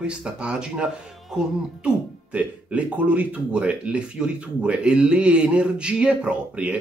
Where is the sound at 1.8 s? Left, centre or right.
Right.